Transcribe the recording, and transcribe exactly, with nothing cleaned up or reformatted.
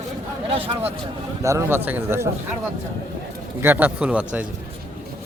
এটা ষাঁড় বাচ্চা। দারুণ বাচ্চা কিন্তু দর্শক। ষাঁড় বাচ্চা। গেটা ফুল বাচ্চা এই যে।